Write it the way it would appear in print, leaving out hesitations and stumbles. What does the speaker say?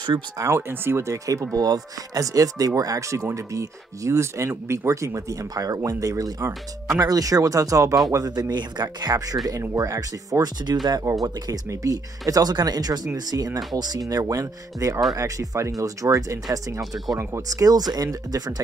Troops out and see what they're capable of, as if they were actually going to be used and be working with the Empire when they really aren't. I'm not really sure what that's all about, whether they may have got captured and were actually forced to do that, or what the case may be. It's also kind of interesting to see in that whole scene there when they are actually fighting those droids and testing out their quote-unquote skills and different